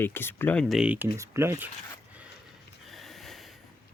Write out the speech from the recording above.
Деякі сплять, деякі не сплять.